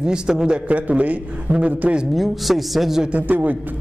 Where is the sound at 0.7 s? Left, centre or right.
Right.